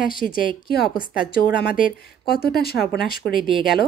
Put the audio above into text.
আসি যে কি অবস্থা, চোর আমাদের কতটা সর্বনাশ করে দিয়ে গেল।